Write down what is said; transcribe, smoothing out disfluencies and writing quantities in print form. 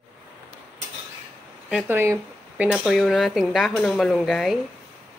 Ito na yung pinatuyo nating dahon ng malunggay.